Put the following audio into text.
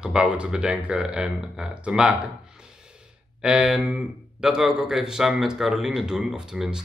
Gebouwen te bedenken en te maken. En dat wil ik ook even samen met Caroline doen, of tenminste.